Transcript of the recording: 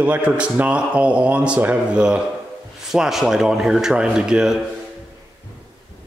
Electric's not all on, so I have the flashlight on here trying to get